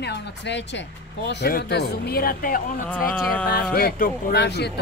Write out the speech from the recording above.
Ono cveće, posebno da zoomirate, ono cveće je baš je to.